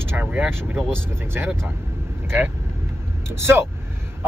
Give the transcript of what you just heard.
Time reaction. We don't listen to things ahead of time. Okay? So,